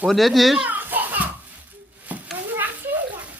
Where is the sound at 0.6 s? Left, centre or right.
Right.